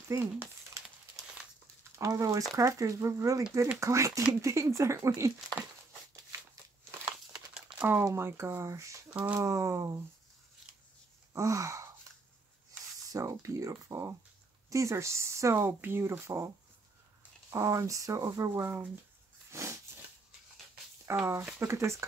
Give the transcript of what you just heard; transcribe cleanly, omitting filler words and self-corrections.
Things. Although as crafters, we're really good at collecting things, aren't we? Oh my gosh. Oh. Oh. So beautiful. These are so beautiful. Oh, I'm so overwhelmed. Look at this.